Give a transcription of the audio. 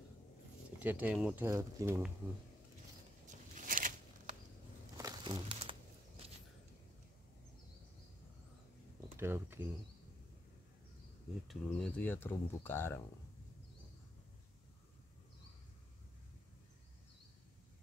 Jadi ada yang model begini nih. Model begini. Ini dulunya itu ya terumbu karang.